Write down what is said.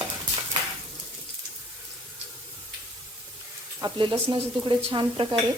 आपले लसणाचे तुकडे छान प्रकारे.